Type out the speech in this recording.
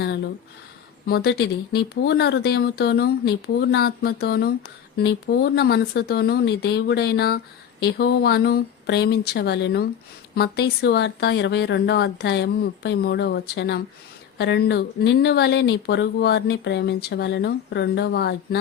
మొదటిది, నీ పూర్ణ హృదయముతోనూ నీ పూర్ణ ఆత్మతోనూ నీ పూర్ణ మనసుతోనూ నీ దేవుడైన యెహోవాను ప్రేమించవలెను. మత్తయి సువార్త 22వ అధ్యాయం 33వ వచనం. 2, నిన్ను వలె నీ పొరుగువారిని ప్రేమించవలెను. రెండవ ఆజ్ఞ.